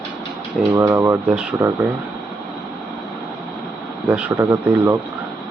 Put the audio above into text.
এইবার আবার 150 টাকা, 150 টাকাতেই লক।